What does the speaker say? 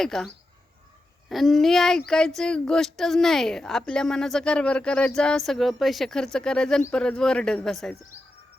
का? आणि ऐकायची गोष्टच नाही. आपल्या मनाचा कारभार करायचा, सगळं पैसे खर्च करायचा आणि परत वरडत बसायचं.